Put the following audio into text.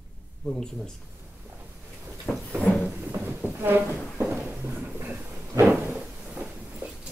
Vă mulțumesc!